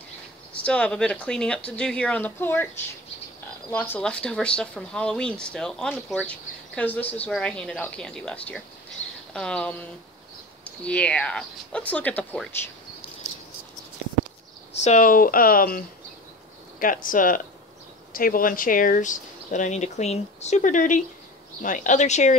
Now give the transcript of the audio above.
Still have a bit of cleaning up to do here on the porch. Lots of leftover stuff from Halloween still on the porch, because this is where I handed out candy last year. Yeah, let's look at the porch. So, got a table and chairs that I need to clean. Super dirty. My other chair